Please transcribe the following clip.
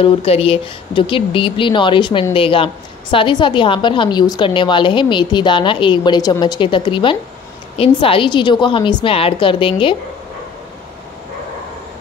ज़रूर करिए, जो कि डीपली नॉरिशमेंट देगा। साथ ही साथ यहाँ पर हम यूज़ करने वाले हैं मेथी दाना 1 बड़े चम्मच के तकरीबन। इन सारी चीज़ों को हम इसमें ऐड कर देंगे।